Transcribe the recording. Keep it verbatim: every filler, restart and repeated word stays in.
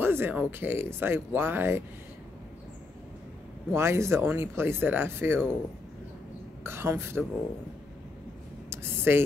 Wasn't okay. It's like, why, why is the only place that I feel comfortable, safe?